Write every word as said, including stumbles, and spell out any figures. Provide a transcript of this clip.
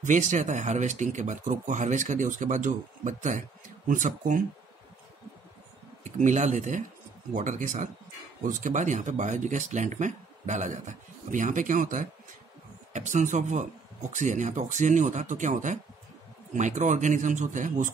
Waste रहता है harvesting के बाद, क्रॉप को हार्वेस्ट कर दिया उसके बाद जो बचता है उन सबको हम एक मिला लेते हैं वाटर के साथ और उसके बाद यहाँ पे बायोगैस प्लांट में डाला जाता है। अब यहाँ पे क्या होता है, absence of oxygen, यहाँ पे ऑक्सीजन नहीं होता तो क्या होता है, माइक्रो ऑर्गेनिजम्स होते हैं वो।